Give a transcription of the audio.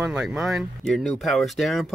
Like mine, your new power steering pump.